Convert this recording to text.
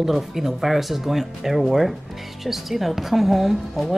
Lot of viruses going everywhere. Just come home or